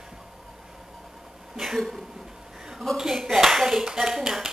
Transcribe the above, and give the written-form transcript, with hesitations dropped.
Okay, Freddy, that's enough.